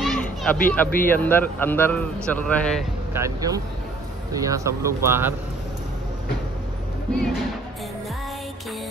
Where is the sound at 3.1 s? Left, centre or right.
Centre.